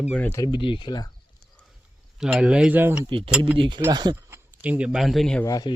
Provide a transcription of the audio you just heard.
બને ધરબી દેવી ખેલા. તો આ લઈ જાઓ તો ધરબી દેવી ખેલા, કેમ કે બાંધવાની હે વાસળી.